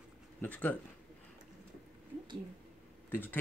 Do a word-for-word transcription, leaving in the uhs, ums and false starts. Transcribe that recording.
Looks good. Thank you. Did you taste?